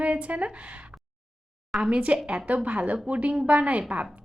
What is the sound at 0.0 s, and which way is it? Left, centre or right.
Speech, right.